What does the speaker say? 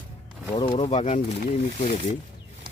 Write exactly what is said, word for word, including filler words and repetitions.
বড় বড় বাগানগুলি এমনি করে দিই।